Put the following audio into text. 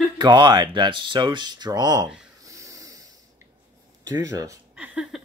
God, that's so strong. Jesus.